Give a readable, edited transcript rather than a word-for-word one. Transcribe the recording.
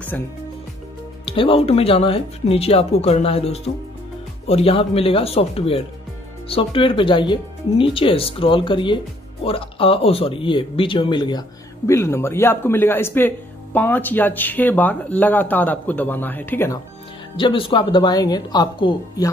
Section about में जाना है, फिर नीचे आपको करना है दोस्तों, और यहाँ पे मिलेगा सॉफ्टवेयर। सॉफ्टवेयर पे जाइए, नीचे स्क्रॉल करिए और ओ सॉरी, ये बीच में मिल गया बिल्ड नंबर, ये आपको मिलेगा। इस पे 5 या 6 बार लगातार आपको दबाना है, ठीक है ना। जब इसको आप दबाएंगे तो आपको यहाँ